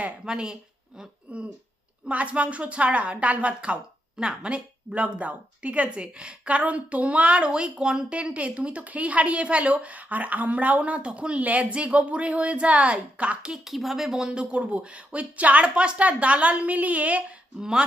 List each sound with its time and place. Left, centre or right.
0.3 s a woman's voice: centre
13.5 s a woman's voice: centre; by 17.3 s right
17.6 s speech: centre